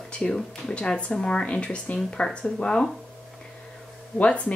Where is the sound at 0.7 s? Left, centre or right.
Centre.